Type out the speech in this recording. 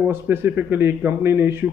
वो स्पेसिफिकली एक कंपनी ने इशू।